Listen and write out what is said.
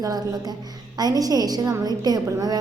കളറിലൊക്കെ. അതിന് ശേഷം നമ്മൾ ഈ ടേബിളിന്മേൽ.